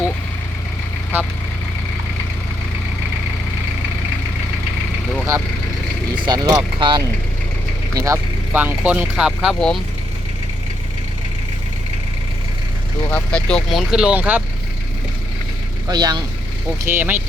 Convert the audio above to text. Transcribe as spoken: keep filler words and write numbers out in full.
ครับ ดูครับสีสันรอบคัน นี่ครับ ฝั่งคนขับครับผม ดูครับกระจกหมุนขึ้นลงครับ ก็ยังโอเคไม่